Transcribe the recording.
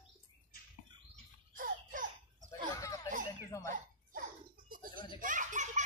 Apa yang cakap tadi? Thank you so much. Macam mana cakap?